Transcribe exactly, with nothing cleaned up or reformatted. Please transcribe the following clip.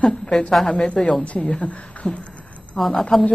北传还没这勇气。好，那他们就。